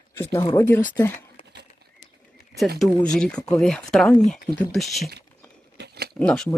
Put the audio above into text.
Щось на городі росте. Це дуже рідко, коли в травні йдуть дощі. В нашому.